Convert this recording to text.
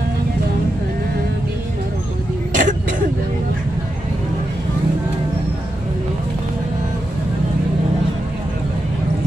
بعثنا من مرقدنا هذا.